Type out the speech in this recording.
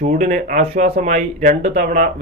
ചൂടിന് ആശ്വാസമായി 2 തവണ.